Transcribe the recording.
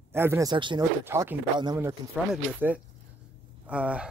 Adventists actually know what they're talking about, and then when they're confronted with it,